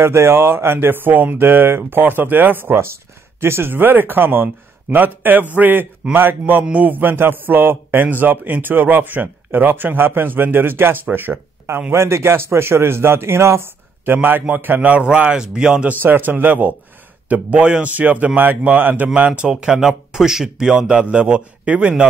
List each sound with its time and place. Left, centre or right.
0.0 s speech: right
2.7 s a man's voice: right
11.9 s a man's voice: right
14.0 s a man's voice: right
15.3 s speech: centre
15.9 s a man's voice: right
19.5 s a man's voice: centre